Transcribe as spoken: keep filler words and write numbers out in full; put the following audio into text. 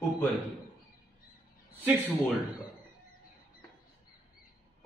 ऊपर की ओर six volt का।